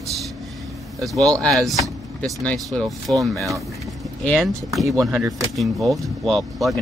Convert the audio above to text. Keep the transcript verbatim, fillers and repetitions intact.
As well as this nice little phone mount and a one hundred fifteen volt wall plug.